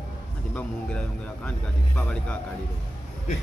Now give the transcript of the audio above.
Anti mba mwongerayongera, kandi kati fe abaliko akaliro.